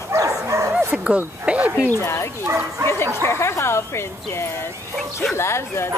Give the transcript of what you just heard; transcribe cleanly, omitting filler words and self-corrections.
That's a good baby. Good doggies. Good girl, princess. She loves other.